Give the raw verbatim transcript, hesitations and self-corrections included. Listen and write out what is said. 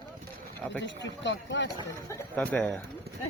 А так. Та де?